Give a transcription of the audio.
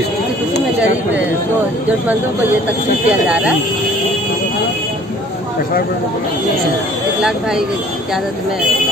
इसी खुशी में गरीब को, जरूरतमंदों को ये तकसीम किया जा रहा है। इखलाक भाई की क़यादत में।